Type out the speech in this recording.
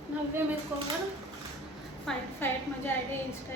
नव्य makeover 55 माझी ID Insta.